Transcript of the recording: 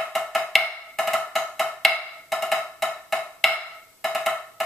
(no speech)